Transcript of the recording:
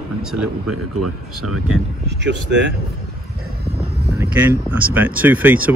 And it's a little bit of glue. So again, it's just there. And again, that's about 2 feet away.